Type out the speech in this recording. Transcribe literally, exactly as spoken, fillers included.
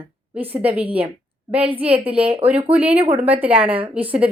വിശുദ്ധ വില്യം. ബെൽജിയത്തിലെ ഒരു കുലീന കുടുംബത്തിലാണ് വിശുദ്ധ.